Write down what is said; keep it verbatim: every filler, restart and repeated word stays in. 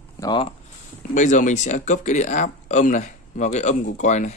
Đó. Bây giờ mình sẽ cấp cái điện áp âm này vào cái âm của còi này.